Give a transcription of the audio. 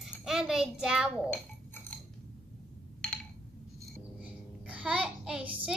And a dowel. Cut a